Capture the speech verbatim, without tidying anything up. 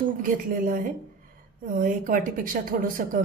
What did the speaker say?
तूप घेतलेलं आहे, एक वाटीपेक्षा थोडंसं कमी.